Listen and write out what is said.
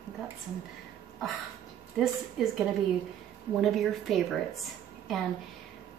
Got some, this is gonna be one of your favorites. And